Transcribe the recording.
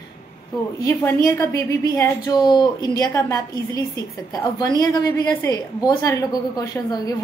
तो ये 1 ईयर का बेबी भी है जो इंडिया का मैप इजीली सीख सकता है। अब 1 ईयर का बेबी कैसे, बहुत सारे लोगों के क्वेश्चंस होंगे।